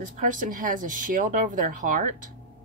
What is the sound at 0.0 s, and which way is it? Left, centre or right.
Speech, right.